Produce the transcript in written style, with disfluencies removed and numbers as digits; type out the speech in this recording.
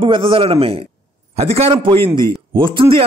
వెదజల్లడమే. అధికారం పోయింది, వస్తుంది.